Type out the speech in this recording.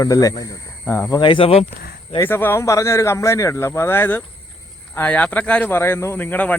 ഉണ്ടല്ലേ? അപ്പം ഗൈസ്, അപ്പം അവൻ പറഞ്ഞ ഒരു കംപ്ലൈന്റ് കേട്ടില്ല. അപ്പം അതായത് യാത്രക്കാർ പറയുന്നു നിങ്ങളുടെ.